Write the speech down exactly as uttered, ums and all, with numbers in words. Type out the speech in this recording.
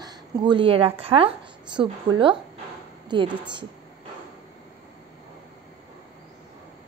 গুলিয়ে রাখা স্যুপগুলো দিয়ে দিচ্ছি।